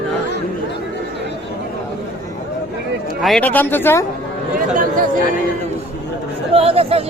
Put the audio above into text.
আর এটার দাম চাচা?